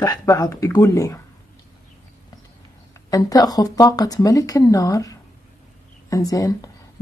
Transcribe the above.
تحت بعض. يقول لي أن تأخذ طاقة ملك النار، إنزين.